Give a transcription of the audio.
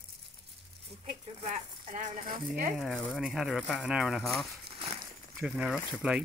We picked her about an hour and a half ago. Yeah, we only had her about an hour and a half. Driven her up to Blake.